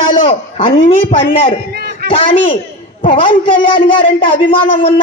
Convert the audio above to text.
అన్నీ పన్నారు. కానీ పవన్ కళ్యాణ్ గారంటే అభిమానం ఉన్న